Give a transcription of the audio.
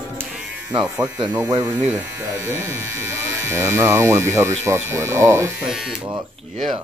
No, fuck that. No waivers neither. God damn. Yeah, no, I don't want to be held responsible at all. Fuck yeah.